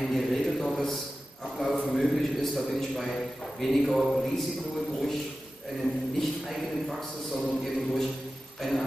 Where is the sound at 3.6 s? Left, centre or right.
Centre.